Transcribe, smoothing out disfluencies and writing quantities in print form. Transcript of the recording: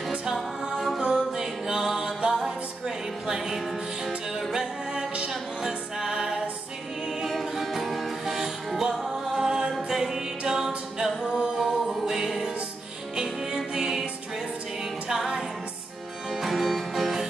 Tumbling on life's great plain, directionless I seem. What they don't know is, in these drifting times,